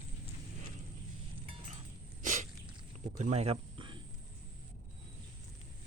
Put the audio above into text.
ปลูกขึ้นใหม่ครับ